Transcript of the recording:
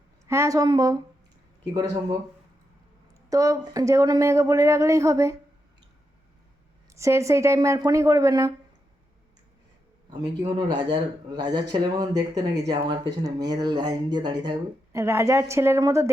হ্যাঁ, সম্ভব। কী করে সম্ভব? তো যে কোনো মেয়েকে বলে রাখলেই হবে, সে সেই টাইমে আর ফোনই করবে না। আমি কি কোনো রাজার ছেলের মতন দেখতে নাকি যে আমার পেছনে মেয়েরা লাইন দিয়ে দাঁড়িয়ে থাকবে? রাজার ছেলের মতো।